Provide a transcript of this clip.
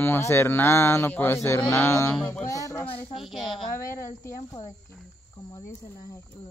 Vamos a hacer nada, no puedo hacer nada. Recuerda, Marisol, que va a haber el tiempo de que, como dice la